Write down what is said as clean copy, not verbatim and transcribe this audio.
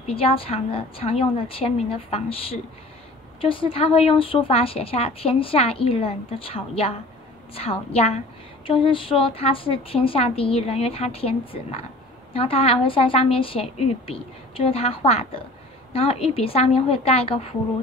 比较常用的签名的方式，就是他会用书法写下“天下一人”的草押，就是说他是天下第一人，因为他天子嘛。然后他还会在上面写御笔，就是他画的。然后御笔上面会盖一个葫芦。